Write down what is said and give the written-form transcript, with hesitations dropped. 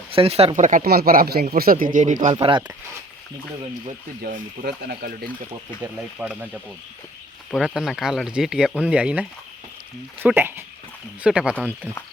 Sensor ಪೂರ cut ಮಲ್ಪರ option ಪುರ್ಸೊತ್ತಿ edit ಮಲ್ಪರ ಆತ್. ನಿಕ್ಲೆಗ್ ಒಂಜಿ ಗೊತ್ತಿಜ್ಜ, ಒಂಜಿ ಪುರಾತನ ಕಾಲಡ್ ಎಂಚ ಪೋಪಿದ್ದೆರ್ ಲೈಟ್ ಪಾಡೋದಂಚ ಪೋದು. ಪುರಾತನ ಕಾಲಡ್ ಜೀಟಿಗೆ ಒಂದೇ ಐನ ಸೂಟೆ ಸೂಟೆ ಪತ ಅಂತ.